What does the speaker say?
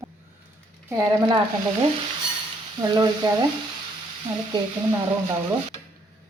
കാരമലാക്കേണ്ടത് വെള്ളം ഒഴിക്കാതെ നല്ല കേക്കിന് നിറം ഉണ്ടാവുള്ളൂ.